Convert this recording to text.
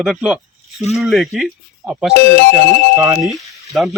మొదట్లో సుల్లులేకి ఫస్ట్ వేసాను, కానీ దాంట్లో.